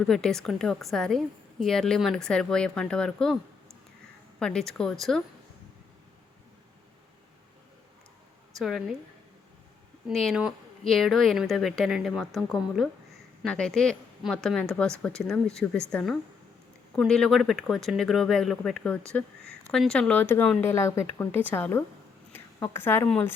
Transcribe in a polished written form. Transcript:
పెట్టేసుకుంటే ఒకసారి ఇయర్లీ మనకు సరిపోయే పంట వరకు పండించుకోవచ్చు. చూడండి, నేను 7 8 పెట్టానండి మొత్తం కొమ్ములు. నాకైతే మొత్తం ఎంత పసుపు వచ్చిందో మీకు చూపిస్తాను. కుండీలో కూడా పెట్టుకోవచ్చు అండి, గ్రో బ్యాగ్లో పెట్టుకోవచ్చు. కొంచెం లోతుగా ఉండేలాగా పెట్టుకుంటే చాలు. ఒక్కసారి మొలిసి.